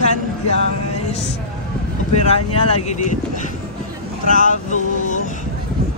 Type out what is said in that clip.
Kan guys, operanya lagi di Travel.